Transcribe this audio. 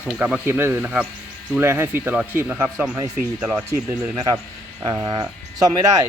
ส่งกลับมาเคลมได้เลยนะครับ ดูแลให้ฟรีตลอดชีพนะครับ ซ่อมให้ฟรีตลอดชีพได้เลยนะครับ ซ่อมไม่ได้